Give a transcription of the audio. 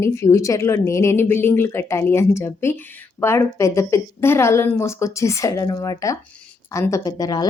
ఫ్యూచర్లో నేనెన్ని బిల్డింగ్లు కట్టాలి అని చెప్పి వాడు పెద్ద పెద్ద రాళ్ళను మోసుకొచ్చేసాడనమాట. అంత పెద్ద రాళ్ళ.